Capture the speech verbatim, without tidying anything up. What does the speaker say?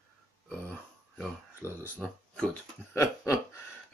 Äh, ja, ich lasse es, ne? Gut.